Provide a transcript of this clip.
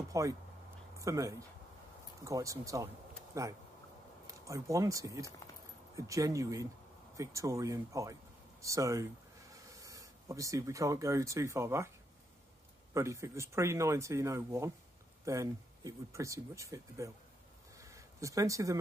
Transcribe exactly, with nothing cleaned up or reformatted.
Pipe for me for quite some time. Now, I wanted a genuine Victorian pipe, so obviously we can't go too far back, but if it was pre nineteen oh one, then it would pretty much fit the bill. There's plenty of them.